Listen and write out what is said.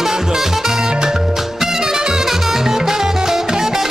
(no speech)